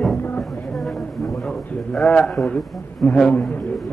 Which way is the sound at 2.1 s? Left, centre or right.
Centre.